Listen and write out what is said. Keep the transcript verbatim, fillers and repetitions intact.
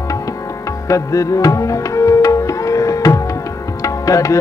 कदर कदर।